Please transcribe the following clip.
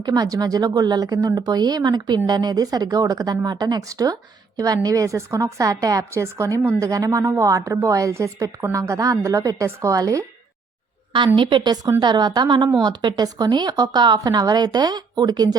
మధ్య మధ్యలో గుల్లల కింద ఉండిపోయి మనకి పిండి అనేది సరిగ్గా ఉడకదనమాట. నెక్స్ట్ ఇవన్నీ వేసేసుకొని ఒకసారి ట్యాప్ చేసుకొని ముందుగానే మనం వాటర్ బాయిల్ చేసి పెట్టుకున్నాం కదా, అందులో పెట్టేసుకోవాలి. అన్నీ పెట్టేసుకున్న తర్వాత మనం మూత పెట్టేసుకొని ఒక half an hour అయితే ఉడికించే.